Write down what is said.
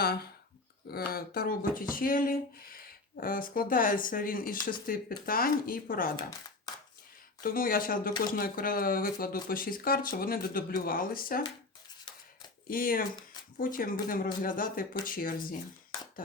Таро Боттічеллі. Складається він із шести питань і порада. Тому я зараз до кожної королеви викладу по 6 карт, щоб вони додублювалися. І потім будемо розглядати по черзі.